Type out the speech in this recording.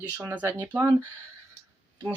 Відійшов на задній план, тому